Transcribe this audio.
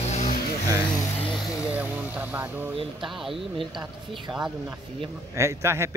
Meu filho é um homem trabalhador, ele tá aí, mas ele tá fechado na firma. É, tá.